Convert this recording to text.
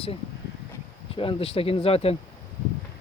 Şu an dıştakini zaten.